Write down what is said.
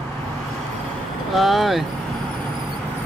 Ai.